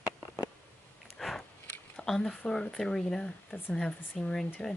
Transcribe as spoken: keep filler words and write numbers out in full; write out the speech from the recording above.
On the floor of the arena doesn't have the same ring to it.